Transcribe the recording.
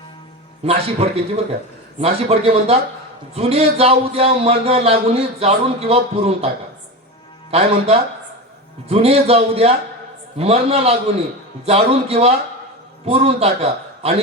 नाशी फडकेची बरं का. नाशी फडके म्हणतात, जुने जाऊ द्या मरणा लागून, जाळून किंवा पुरून टाका. काय म्हणतात? जुने जाऊ द्या मरणा लागून, जाळून किंवा पुरून टाका. आणि